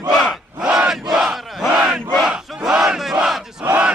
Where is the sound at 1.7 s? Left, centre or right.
Centre.